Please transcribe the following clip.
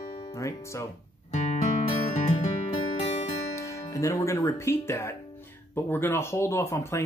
All right, so, and then we're going to repeat that, but we're going to hold off on playing